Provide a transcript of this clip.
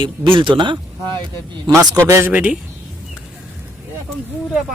বিল তো না? হ্যাঁ, এটা বিল। মাছ কবে আসবে এটি? এখন।